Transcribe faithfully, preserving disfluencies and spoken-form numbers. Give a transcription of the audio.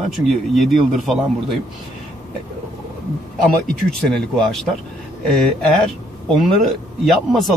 Çünkü yedi yıldır falan buradayım. Ama iki üç senelik o ağaçlar. Eğer onları yapmasalar